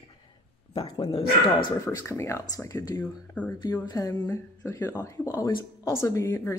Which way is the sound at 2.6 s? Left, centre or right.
Left.